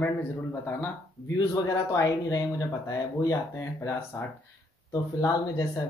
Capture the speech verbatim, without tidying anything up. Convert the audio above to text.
Comment में ज़रूर बताना। व्यूज़ वगैरह तो आ ही नहीं रहे हैं, मुझे पता है, वो ही आते हैं पचास साठ। तो फिलहाल मैं जैसा।